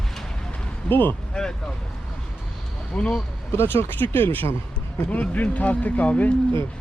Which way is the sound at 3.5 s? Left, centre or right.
Left.